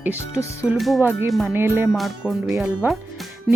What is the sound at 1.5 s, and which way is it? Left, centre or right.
Speech, right.